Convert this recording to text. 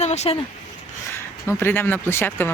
Машина. Ну, прийдемо на площадку.